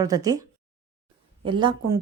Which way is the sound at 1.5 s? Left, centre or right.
Centre.